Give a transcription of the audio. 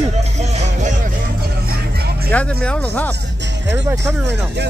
Ya terminaron los hops. Everybody's coming right now.